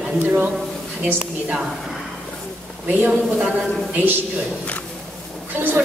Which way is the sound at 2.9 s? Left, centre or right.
Right.